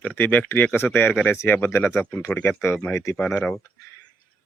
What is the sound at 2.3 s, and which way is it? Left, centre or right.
Speech, left.